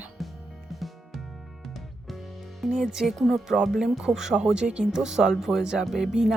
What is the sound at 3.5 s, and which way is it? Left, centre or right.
Speech, centre.